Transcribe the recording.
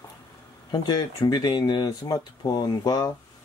현재 준비되어 있는 스마트폰과